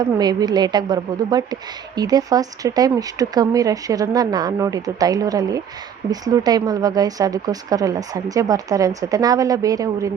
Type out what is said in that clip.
May be ಲೇಟಾಗಿ ಬರ್ಬೋದು. But ಇದೇ ಫಸ್ಟ್ ಟೈಮ್ ಇಷ್ಟು ಕಮ್ಮಿ ರಶ್ ಇರೋದನ್ನ ನಾನು ನೋಡಿದ್ದು ತೈಲೂರಲ್ಲಿ. ಬಿಸಿಲು ಟೈಮ್ ಅಲ್ವಾ ಗೈಸ್, ಅದಕ್ಕೋಸ್ಕರ ಎಲ್ಲ ಸಂಜೆ ಬರ್ತಾರೆ ಅನಿಸುತ್ತೆ. ನಾವೆಲ್ಲ ಬೇರೆ ಊರಿಂದ.